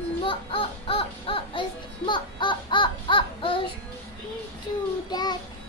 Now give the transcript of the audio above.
Do that.